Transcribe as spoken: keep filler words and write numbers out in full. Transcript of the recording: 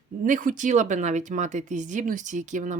Не хотіла би навіть мати ті здібності, які вона.